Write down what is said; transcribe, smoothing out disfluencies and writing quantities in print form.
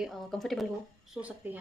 Comfortable हो, सो सकते हैं।